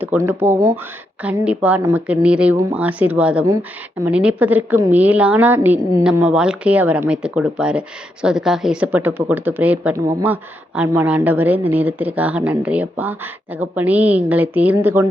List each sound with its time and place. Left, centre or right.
0.0 s a woman's voice: centre